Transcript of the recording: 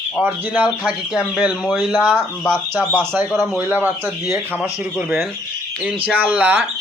Original খাকি Campbell মহিলা বাচ্চা বাছাই করা মহিলা বাচ্চা দিয়ে খামার শুরু করবেন ইনশাআল্লাহ।